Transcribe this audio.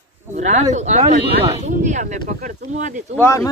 रात तो आप चुंगिया मैं पकड़ चुंगवा दे, चुंगवा दे।